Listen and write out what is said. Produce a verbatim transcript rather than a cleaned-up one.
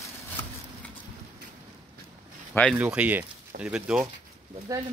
وهاي الملوخية اللي بده.